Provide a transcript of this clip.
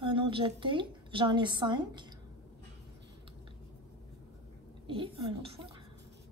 Un autre jeté, j'en ai 5. Et une autre fois.